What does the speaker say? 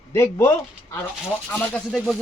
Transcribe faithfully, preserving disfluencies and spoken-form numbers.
দেখবো আর হ- আমার কাছে দেখবো।